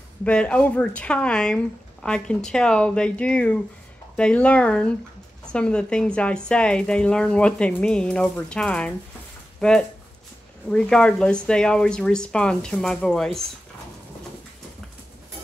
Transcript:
But over time, I can tell they learn some of the things I say. They learn what they mean over time. But regardless, they always respond to my voice.